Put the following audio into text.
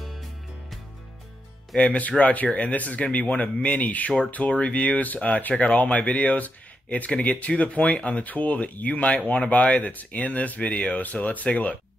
Hey, Mr. Garage here, and this is going to be one of many short tool reviews. Check out all my videos. It's going to get to the point on the tool that you might want to buy that's in this video. So let's take a look.